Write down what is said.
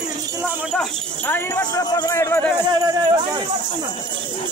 ना इन वक्त पर एडवा।